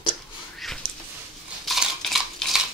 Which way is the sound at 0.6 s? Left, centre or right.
Centre.